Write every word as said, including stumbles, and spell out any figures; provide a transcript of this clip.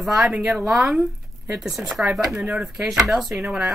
Vibe and get along. Hit the subscribe button, the notification bell, so you know when I